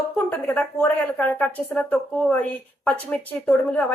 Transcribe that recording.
తొక్కు ఉంటుంది కదా, కూరగాయలు కట్ చేసిన తొక్కు, ఈ పచ్చిమిర్చి తొడుములు.